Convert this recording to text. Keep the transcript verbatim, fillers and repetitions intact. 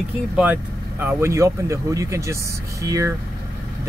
But uh, when you open the hood, you can just hear.